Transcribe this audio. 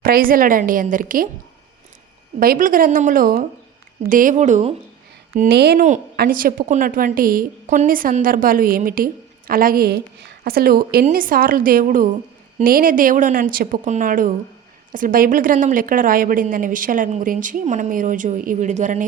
Praise lord అందరికీ. Bible గ్రంథములో దేవుడు నేను అని చెప్పుకున్నటువంటి కొన్ని సందర్భాలు ఏమిటి, అలాగే అసలు ఎన్నిసార్లు దేవుడు నేనే దేవుడు అని చెప్పుకున్నాడు, అసలు బైబిల్ గ్రంథంలో ఎక్కడ రాయబడింది అనే విషయాలను గురించి మనం ఈరోజు ఈ వీడియో ద్వారా.